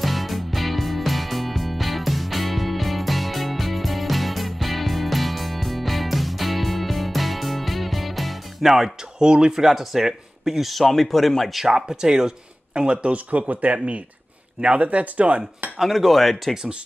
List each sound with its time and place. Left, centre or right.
0.0 s music: centre
9.2 s speech: centre
11.5 s speech: centre; by 15.4 s right
15.8 s speech: centre